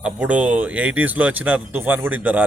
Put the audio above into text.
అప్పుడు 80sలో వచ్చిన తుఫాన్ కూడా ఇంత రాలేదు.